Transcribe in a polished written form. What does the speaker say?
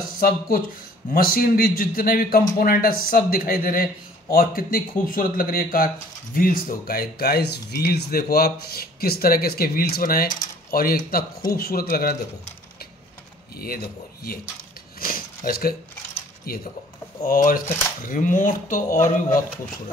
सब कुछ मशीनरी जितने भी कंपोनेंट है सब दिखाई दे रहे हैं और कितनी खूबसूरत लग रही है कार। व्हील्स देखो गाइस, व्हील्स देखो आप किस तरह के इसके व्हील्स बनाए और ये इतना खूबसूरत लग रहा है। देखो ये देखो ये और इसके ये देखो, और इसका रिमोट तो और भी बहुत खूबसूरत।